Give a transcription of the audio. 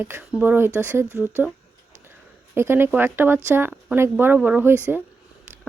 বড় হইতাছে দ্রুত। এখানে কয়েকটা বাচ্চা অনেক বড় বড় হয়েছে।